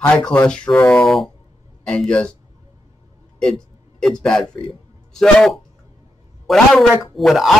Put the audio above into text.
High cholesterol, and just it's bad for you. So what I